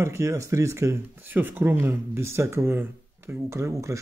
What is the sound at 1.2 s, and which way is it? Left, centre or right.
Speech, right.